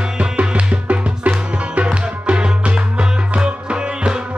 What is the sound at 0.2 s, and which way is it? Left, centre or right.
Music, right.